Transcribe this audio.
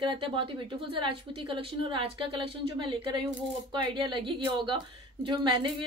आते हैं बहुत ही ब्यूटीफुल से राजपूती कलेक्शन। और आज का कलेक्शन जो मैं लेकर आई हूँ वो आपको आइडिया लग ही गया होगा, जो मैंने भी।